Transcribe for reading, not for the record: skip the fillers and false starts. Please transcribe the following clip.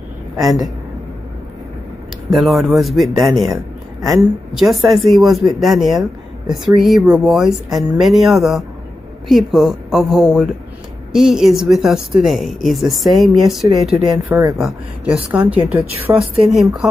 And the Lord was with Daniel. And just as he was with Daniel, the three Hebrew boys, and many other people of old, he is with us today. He is the same yesterday, today, and forever. Just continue to trust in him.